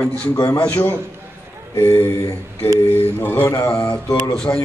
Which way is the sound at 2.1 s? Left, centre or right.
Left.